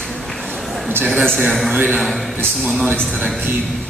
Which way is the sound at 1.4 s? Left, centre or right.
Centre.